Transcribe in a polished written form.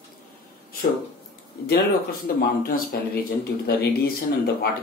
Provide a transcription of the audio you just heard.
So generally occurs in the mountainous valley region due to the radiation and the vertical.